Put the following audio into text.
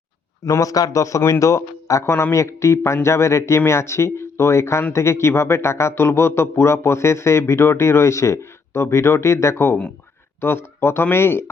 নমস্কার দর্শকবৃন্দ, এখন আমি একটি পাঞ্জাবের এটিএমে আছি। তো এখান থেকে কিভাবে টাকা তুলবো, তো পুরো প্রসেস এই ভিডিওটি রয়েছে, তো ভিডিওটি দেখো। তো প্রথমেই।